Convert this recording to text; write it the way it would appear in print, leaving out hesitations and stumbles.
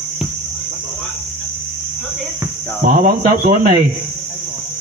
Bỏ bóng tốt của bánh mì.